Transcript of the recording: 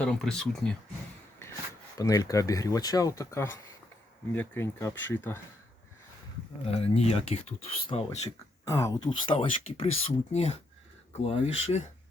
Присутні. Панелька обігрівача отака м'якенька обшита. Ніяких тут вставочок. А, отут вставочки присутні. Клавіші.